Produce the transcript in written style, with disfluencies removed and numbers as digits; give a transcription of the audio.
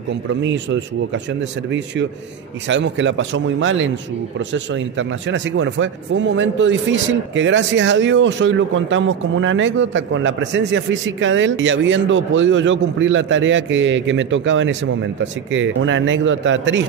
Compromiso, de su vocación de servicio, y sabemos que la pasó muy mal en su proceso de internación, así que bueno, fue un momento difícil que gracias a Dios hoy lo contamos como una anécdota con la presencia física de él y habiendo podido yo cumplir la tarea que me tocaba en ese momento. Así que una anécdota triste.